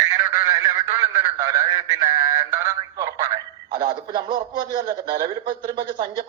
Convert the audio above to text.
എങ്ങനെ വിഡ്രോൾ? ഇല്ല, വിഡ്രോൾ എന്തായാലും ഉണ്ടാവില്ല. അത് പിന്നെ ഉണ്ടാവില്ല എനിക്ക് ഉറപ്പാണ്. അല്ല, അതിപ്പോ നമ്മൾ ഉറപ്പ് പറഞ്ഞു കാര്യമില്ല. നിലവിലിപ്പോ ഇത്രയും വലിയ സംഖ്യ.